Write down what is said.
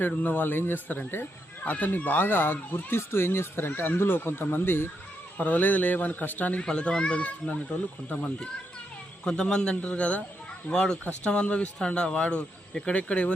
ఉన్న వాళ్ళు ఏం చేస్తారంటే అతన్ని బాగా గుర్తిస్తూ ఏం చేస్తారంటే అందులో కొంతమంది పర్వాలేదు వాని కష్టానికి ఫలితం అనుభవిస్తున్న అనేటోళ్ళు కొంతమంది. కొంతమంది అంటారు కదా, వాడు కష్టం అనుభవిస్తాడా, వాడు ఎక్కడెక్కడ.